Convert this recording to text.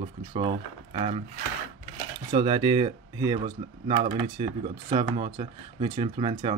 Of control. So the idea here was, now that we've got the servo motor, we need to implement it.